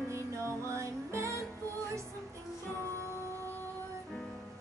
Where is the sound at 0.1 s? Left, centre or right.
Right.